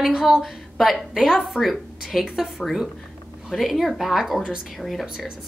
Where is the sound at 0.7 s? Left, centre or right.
Centre.